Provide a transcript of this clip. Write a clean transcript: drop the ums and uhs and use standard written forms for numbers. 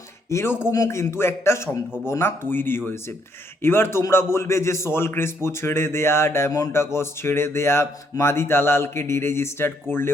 এরকমও কিন্তু একটা সম্ভাবনা তৈরি হয়েছে। এবার তোমরা বলবে যে সল ক্রেসপো ছেড়ে দেয়া, ডায়মন্টাকস ছেড়ে দেয়া, মাদি তালালকে ডিরেজিস্টার্ড করলে।